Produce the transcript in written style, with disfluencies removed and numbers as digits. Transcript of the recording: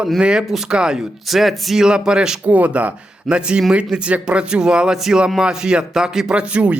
Не пускають. Це ціла перешкода. На цій митниці як працювала ціла мафія, так і працює.